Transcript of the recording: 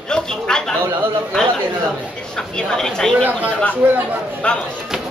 Low kick, Alba. Dobla, dobla, dobla, que nada. Tienes una pierna derecha ahí, bien bonita, va. Vamos.